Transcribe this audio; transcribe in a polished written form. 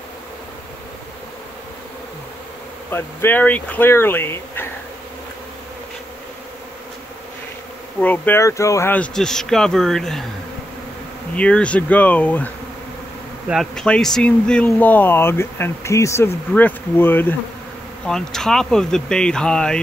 But very clearly, Roberto has discovered years ago that placing the log and piece of driftwood on top of the bait hive